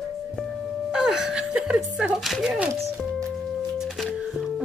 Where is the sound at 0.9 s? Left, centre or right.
Centre.